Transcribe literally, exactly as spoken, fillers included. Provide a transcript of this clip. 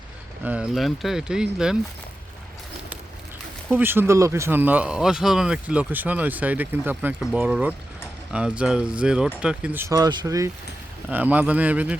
ল্যান্ডটা, এটাই ল্যান্ড। খুবই সুন্দর লোকেশন, অসাধারণ একটি লোকেশন। ওই সাইডে কিন্তু আপনার একটা বড় রোড, যা যে রোডটা কিন্তু সরাসরি মাদানী অ্যাভিনিউ।